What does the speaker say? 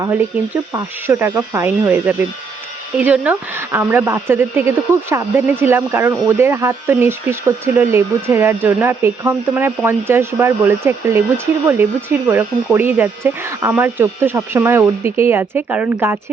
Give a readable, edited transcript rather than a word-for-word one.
হলে কিন্তু 500 টাকা ফাইন হয়ে যাবে। এই জন্য আমরা বাচ্চাদের থেকে তো খুব সাবধানে ছিলাম, কারণ ওদের হাত তো নিষ্পিস করছিল লেবু ছেঁড়ার জন্য। আর পেখম তো মানে 50 বার বলেছে একটা লেবু ছিঁড়বো লেবু ছিঁড়বো, এরকম করেই যাচ্ছে। আমার চোখ তো সবসময় ওর দিকেই আছে, কারণ গাছে।